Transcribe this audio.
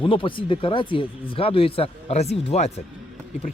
Воно по цій декларації згадується разів 20. І при